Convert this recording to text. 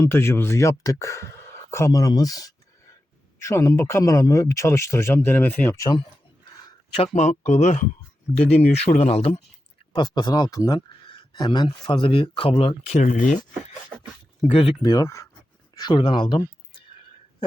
Montajımızı yaptık. Kameramız. Şu anda bu kameramı bir çalıştıracağım. Denemesini yapacağım. Çakmaklığımı dediğim gibi şuradan aldım. Paspasın altından hemen fazla bir kablo kirliliği gözükmüyor. Şuradan aldım.